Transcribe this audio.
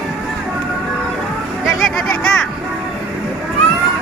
Lihat, lihat adek, Kak.